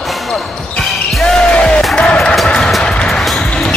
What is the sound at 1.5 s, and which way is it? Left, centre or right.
Music, centre.